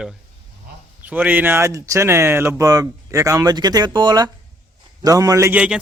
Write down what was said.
Sorry ને આજ છે ને લગભગ એક આમ જ કે હતો ઓલા 10 મણ લઈ ગયા ક્યાં.